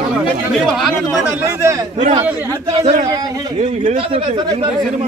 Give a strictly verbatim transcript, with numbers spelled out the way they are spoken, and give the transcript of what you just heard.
ನೀವು ಹಾಕಿದ ಮಣ್ಣು ಅಲ್ಲೇ ಇದೆ. ನೀವು ಹೇಳಿದ್ದು.